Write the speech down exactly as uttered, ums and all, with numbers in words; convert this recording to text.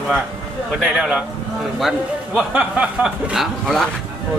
ว่าเพิ่นได้แล้วเหรอ วัน ว้า เอาเอาละ